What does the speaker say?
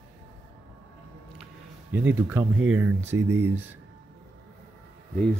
You need to come here and see these. These